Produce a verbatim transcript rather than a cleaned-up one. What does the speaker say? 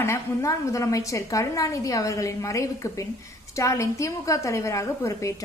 முன்னாள் முதலமைச்சர் கருணாநிதி அவர்களின் மறைவுக்கு பின் ஸ்டாலின் திமுக தலைவராக பொறுப்பேற்றார்.